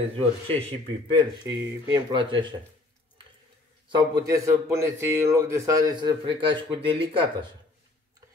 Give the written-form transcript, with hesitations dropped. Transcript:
Orice și piper și mie îmi place așa. Sau puteți să puneți în loc de sare să frecați cu delicat așa.